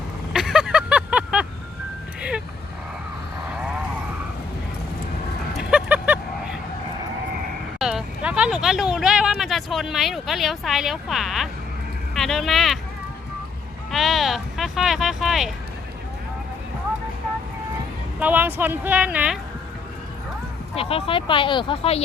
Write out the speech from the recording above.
เออ แล้วก็หนูก็ดูด้วยว่ามันจะชนไหมหนูก็เลี้ยวซ้ายเลี้ยวขวา อ่ะเดินมา เออ ค่อยๆค่อยๆระวังชนเพื่อนนะ เนี่ยค่อยๆไป เออ ค่อยๆ